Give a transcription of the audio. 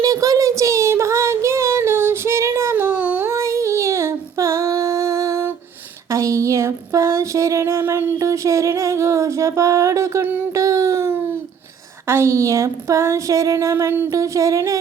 కొలిచే భాగ్యాలు శరణము అయ్యప్ప. అయ్యప్ప శరణమంటూ శరణఘోష పాడుకుంటూ, అయ్యప్ప శరణమంటూ శరణ.